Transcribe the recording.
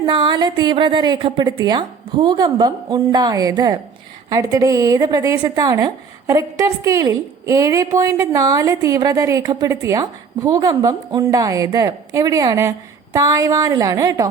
4 തീവ്രത രേഖപ്പെടുത്തിയ ഭൂകമ്പം ഉണ്ടായത്? അടുത്തിടെ ഏത് പ്രദേശത്താണ് റിക്ടർ സ്കെയിലിൽ 7.4 തീവ്രത രേഖപ്പെടുത്തിയ ഭൂകമ്പം ഉണ്ടായത്? എവിടെയാണ്? തായ്വാനിലാണ് കേട്ടോ.